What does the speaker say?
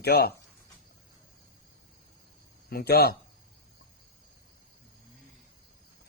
Cov, Hmoob Cov.